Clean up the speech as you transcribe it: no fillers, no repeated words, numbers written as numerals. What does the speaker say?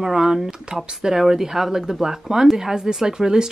Marant tops that I already have, like the black one. It has this like really